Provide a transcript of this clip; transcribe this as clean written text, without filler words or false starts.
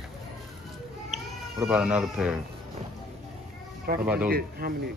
What about another pair? What about those? How many?